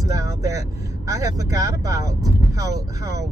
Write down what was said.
Now that I have forgot about how